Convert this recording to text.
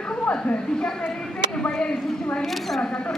Вот, сейчас на этой сцене появится человек, который